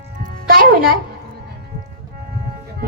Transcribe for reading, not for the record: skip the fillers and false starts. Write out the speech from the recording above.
काय होणार?